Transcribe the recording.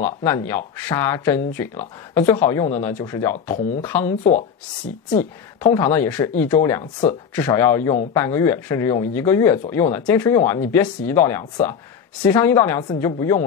了，那你要杀真菌了。那最好用的呢，就是叫酮康唑洗剂，通常呢也是1周2次，至少要用半个月，甚至用1个月左右呢。坚持用啊，你别洗1到2次啊，洗上1到2次你就不用。